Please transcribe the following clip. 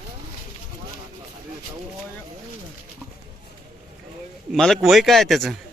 मालक, वय काय आहे त्याचं?